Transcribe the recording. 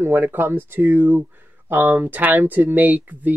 When it comes to time to make the